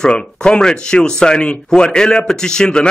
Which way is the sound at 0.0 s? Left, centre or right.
Centre.